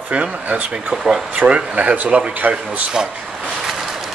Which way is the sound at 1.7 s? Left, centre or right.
Right.